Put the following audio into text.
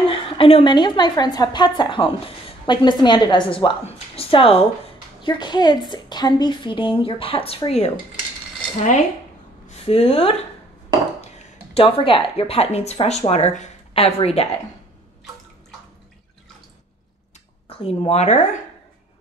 I know many of my friends have pets at home, like Miss Amanda does as well. So your kids can be feeding your pets for you, okay? Food. Don't forget, your pet needs fresh water every day. Clean water.